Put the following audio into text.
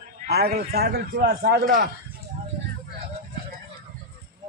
ಆಗಲು ಸಾಗಲು ಶಿವ ಸಾಗಲು.